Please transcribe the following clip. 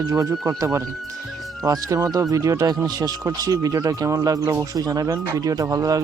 যোগাযোগ করতে পারেন। তো আজকের মতো ভিডিওটা এখানে শেষ করছি। ভিডিওটা কেমন লাগলো অবশ্যই জানাবেন। ভিডিওটা ভালো লাগলে।